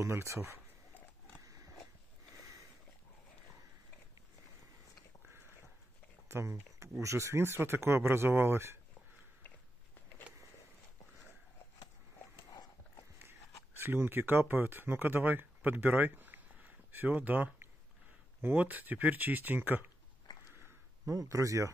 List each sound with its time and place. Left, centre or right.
0.0 s speech: right
6.2 s speech: right
13.7 s speech: right
20.6 s a sound: right